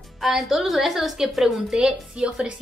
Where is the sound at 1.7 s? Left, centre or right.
Right.